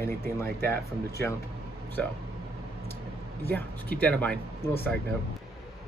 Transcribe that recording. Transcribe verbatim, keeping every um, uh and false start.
Anything like that from the jump. So yeah, just keep that in mind. Little side note.